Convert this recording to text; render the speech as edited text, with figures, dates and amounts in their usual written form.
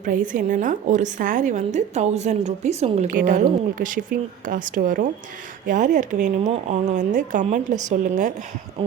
Price என்னென்னா, ஒரு saree வந்து 1000 ருபீஸ் உங்களுக்கு கேட்டாலும் உங்களுக்கு ஷிப்பிங் காஸ்ட்டு வரும். யார் யாருக்கு வேணுமோ அவங்க வந்து கமெண்ட்டில் சொல்லுங்கள்.